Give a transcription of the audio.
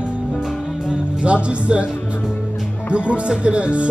Les artistes du groupe Sekele.